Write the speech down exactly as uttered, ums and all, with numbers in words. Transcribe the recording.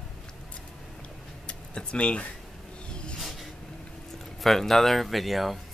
It's me for another video.